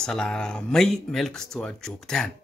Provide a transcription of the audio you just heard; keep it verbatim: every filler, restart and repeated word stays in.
Salaamay meel kastoo aad joogtaan.